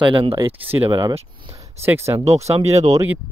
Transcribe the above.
da etkisiyle beraber 80-91'e doğru.